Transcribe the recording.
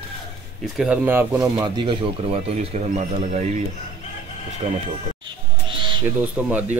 इसके साथ मैं आपको ना मादी का शौक करवाता हूँ, जिसके साथ मादा लगाई हुई है उसका मैं शौक कर। ये दोस्तों मादी।